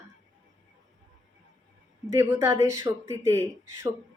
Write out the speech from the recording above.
দেবতাদের শক্তিতে।